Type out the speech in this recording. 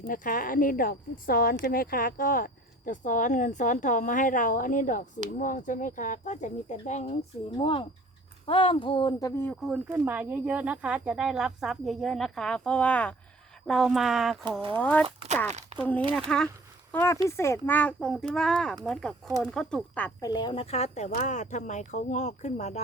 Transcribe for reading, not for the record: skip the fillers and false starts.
นะคะ อันนี้ดอกที่ซ้อนใช่ไหมคะ ก็จะซ้อนเงินซ้อนทองมาให้เรา อันนี้ดอกสีม่วงใช่ไหมคะ ก็จะมีแต่แบงค์สีม่วง เพิ่มพูนทวีคูณขึ้นมาเยอะๆนะคะ จะได้รับทรัพย์เยอะๆนะคะ เพราะว่า เรามาขอจากตรงนี้นะคะ เพราะว่าพิเศษมากตรงที่ว่าเหมือนกับโคนเขาถูกตัดไปแล้วนะคะ แต่ว่าทำไมเขางอกขึ้นมาได้